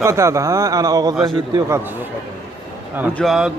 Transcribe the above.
Yo'qotadi, ha, ana og'izda hidni yo'qotish. Ana. Bu.